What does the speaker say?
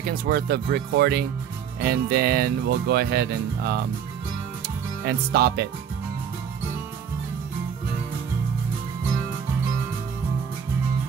Worth of recording, and then we'll go ahead and stop it.